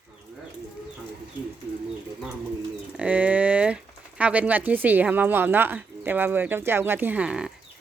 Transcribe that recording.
และให้ตะกี้ 40,000 ไปมา 10,000 เออ เฮาเป็นงวดที่ 4 เฮามามอบเนาะ แต่ว่าเบิกนำเจ้างวดที่ 5